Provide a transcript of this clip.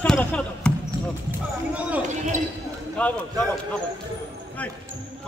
Shadow, shadow. Shadow, shadow, shadow.